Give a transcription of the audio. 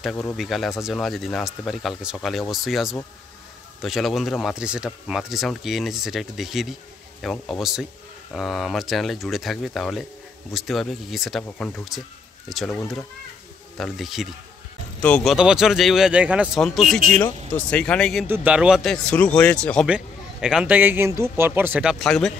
চেষ্টা করবো বিকালে আসার জন্য, আজ যদি না আসতে পারি কালকে সকালে অবশ্যই আসবো। তো চলো বন্ধুরা, মাতৃ সেট মাতৃ সাউন্ড কী এনেছি সেটা একটু দেখিয়ে দিই, এবং অবশ্যই আমার চ্যানেলে জুড়ে থাকবে, তাহলে বুঝতে পারবে কী কী সেট কখন ঢুকছে। তো চলো বন্ধুরা, তাহলে দেখিয়ে দিই। তো গত বছর যেখানে সন্তোষী ছিল, তো সেইখানেই কিন্তু দারোয়াতে শুরু হয়েছে হবে, এখান থেকেই কিন্তু পরপর সেট থাকবে।